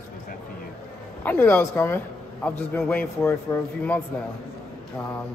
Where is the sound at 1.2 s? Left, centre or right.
Centre.